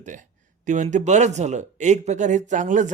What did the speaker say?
ती म्हणते, बरंच झालं, एक प्रकार हे चांगलंच.